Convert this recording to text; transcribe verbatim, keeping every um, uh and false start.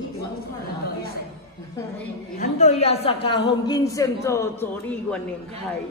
很多亚萨卡风景胜做助理员连开。